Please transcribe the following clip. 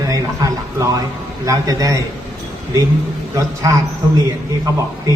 ในราคาหลักร้อย แล้วจะได้ ลิ้มรสชาติทุเรียนที่เขาบอกที่